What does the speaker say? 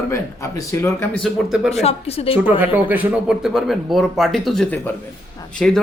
পারবেন, আপনি সেলোয়ার কামিজও পরতে পারবেন, সবকিছুতেই পরা যাবে। ছোটখাটো ওকেশনও পরতে পারবেন, বড় পার্টিতেও যেতে পারবেন। সেই।